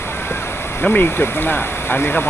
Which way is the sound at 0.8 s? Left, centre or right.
Left.